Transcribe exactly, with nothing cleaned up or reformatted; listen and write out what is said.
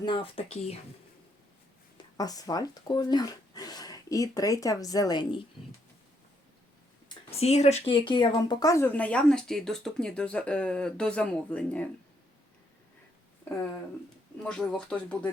Одна в такий асфальт колір і третя в зеленій. Всі іграшки, які я вам показую, в наявності і доступні до, до замовлення. Можливо, хтось буде.